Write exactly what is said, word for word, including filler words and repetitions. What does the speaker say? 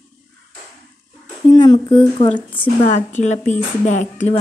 ഇനി നമുക്ക് കുറച്ച് ബാക്കിയുള്ള പീസ് ബാക്കിൽ.